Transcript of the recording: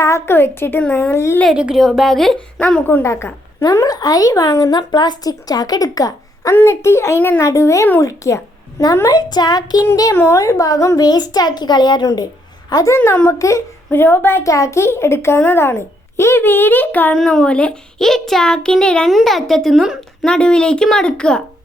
ചാക്ക് വെച്ചിട്ട് നല്ലൊരു ഗ്രോ ബാഗ് നമുക്കുണ്ടാക്കാം. നമ്മൾ അരി വാങ്ങുന്ന പ്ലാസ്റ്റിക് ചാക്ക് എടുക്കുക. എന്നിട്ട് അതിനെ നടുവേ മുറിക്കുക. നമ്മൾ ചാക്കിന്റെ മോൾ ഭാഗം വേസ്റ്റാക്കി കളയാറുണ്ട്. അത് നമുക്ക് ഗ്രോ ബാഗ് ആക്കി എടുക്കാവുന്നതാണ്. ഈ വീഡിയോ കാണുന്ന പോലെ ഈ ചാക്കിന്റെ രണ്ടറ്റത്തു നിന്നും നടുവിലേക്ക് മടക്കുക.